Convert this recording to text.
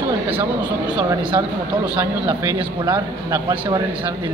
Empezamos nosotros a organizar, como todos los años, la feria escolar, la cual se va a realizar del